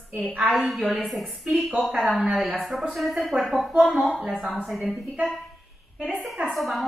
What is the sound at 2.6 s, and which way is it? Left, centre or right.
Speech, centre.